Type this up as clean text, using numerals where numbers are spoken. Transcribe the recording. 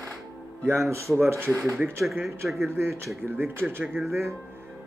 Yani sular çekildikçe çekildi, çekildikçe çekildi.